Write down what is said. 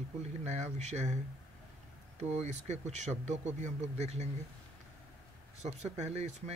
बिल्कुल ही नया विषय है, तो इसके कुछ शब्दों को भी हम लोग देख लेंगे। सबसे पहले इसमें।